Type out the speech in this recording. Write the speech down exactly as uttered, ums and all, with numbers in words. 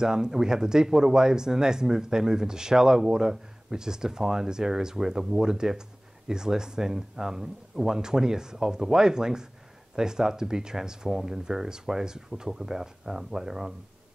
Um, we have the deep water waves, and then they move, they move into shallow water, which is defined as areas where the water depth is less than um, one twentieth of the wavelength. They start to be transformed in various ways, which we'll talk about um, later on.